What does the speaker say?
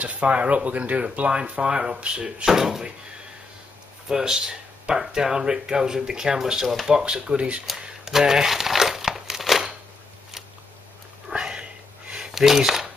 To fire up, we're going to do the blind fire up shortly. First, back down Rick goes with the camera, so a box of goodies there. These